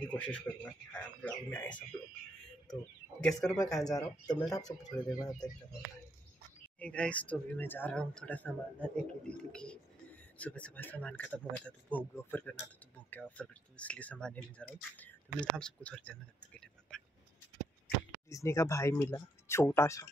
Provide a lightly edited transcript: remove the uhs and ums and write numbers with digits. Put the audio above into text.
कोशिश करूँगा कि हाँ ब्लॉग में आए सब लोग। तो गेस करो मैं कहाँ जा रहा हूँ। तो मिलता हूँ आप सबको थोड़ी देर बाद, तब तक बाय। गाइस, तो अभी मैं जा रहा हूँ थोड़ा सामान लाने के लिए, क्योंकि सुबह सुबह सामान ख़त्म हो गया था, तो भोग ऑफर करना था, तो भोग क्या ऑफर करता हूँ, इसलिए सामान लेने जा रहा हूँ। तो मिलता हूँ आप सबको थोड़ी देर में, तब तक के लिए बाय। डिज्नी का भाई मिला छोटा सा।